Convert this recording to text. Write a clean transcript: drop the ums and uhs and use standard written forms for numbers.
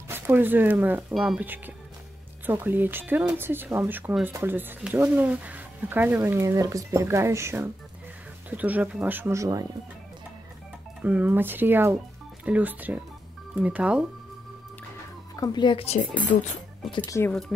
Используемые лампочки Цоколь Е14. Лампочку можно использовать светодиодную, накаливание, энергосберегающую. Тут уже по вашему желанию. Материал люстры металл. В комплекте идут вот такие вот.